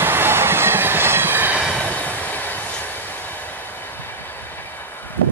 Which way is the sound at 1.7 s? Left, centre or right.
Centre.